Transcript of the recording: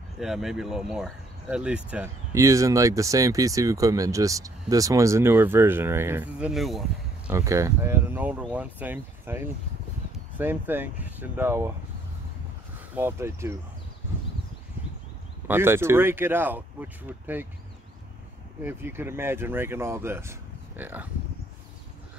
Yeah, maybe a little more. At least 10. Using like the same piece of equipment, just this one's a newer version right here. This is a new one. Okay. I had an older one, same thing, Shindaiwa Multi-2. Used to rake it out, which would take, if you could imagine raking all this. Yeah.